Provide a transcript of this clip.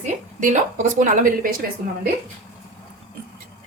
దీనిలో ఒక స్పూన్ అల్లం వెల్లుల్లి పేస్ట్ వేసుకుందామండి.